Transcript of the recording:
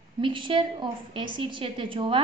Mixture of acid છે તે જોવા.